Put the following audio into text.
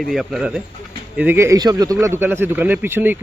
দিই আপনারা। এদিকে এইসব যতগুলো দোকান আছে, দোকানের পিছনেই।